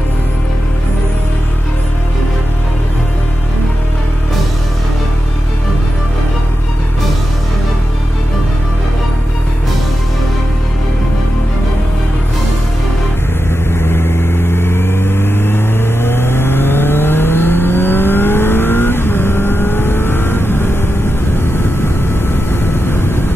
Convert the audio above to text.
(no speech)